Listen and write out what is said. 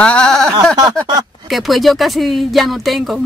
Que pues yo casi ya no tengo.